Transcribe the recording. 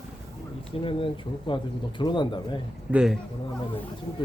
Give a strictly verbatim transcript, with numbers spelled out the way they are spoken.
있으면은 좋을 것 같아. 너 결혼한 다음에 네. 결혼하면은 친구도.